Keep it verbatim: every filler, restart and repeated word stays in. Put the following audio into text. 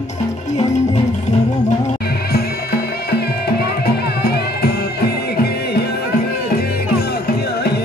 എന്റെ സ്വരമാ.